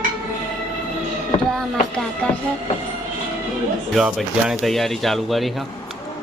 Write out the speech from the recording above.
જો આ મારા કાકા છે. જો આ ભજીયાની તૈયારી ચાલુ કરી છે.